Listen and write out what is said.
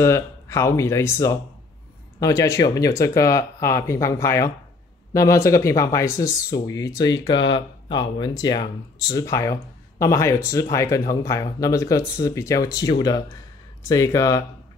毫米的意思哦。那么接下去我们有这个乒乓拍哦，那么这个乒乓拍是属于这一个我们讲直排哦。那么还有直排跟横排哦。那么这个是比较旧的这个。